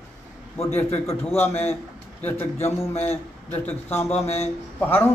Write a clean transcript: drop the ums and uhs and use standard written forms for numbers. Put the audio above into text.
वो डिस्ट्रिक्ट कठुआ में, डिस्ट्रिक्ट जम्मू में, डिस्ट्रिक्ट सांबा में, पहाड़ों।